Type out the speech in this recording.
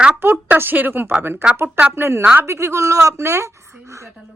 কাপড়টা সেরকম পাবেন। কাপড়টা আপনি না বিক্রি করলেও আপনি সেম ক্যাটালগ।